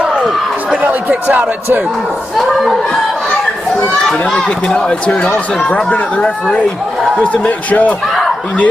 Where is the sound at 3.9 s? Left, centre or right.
Centre.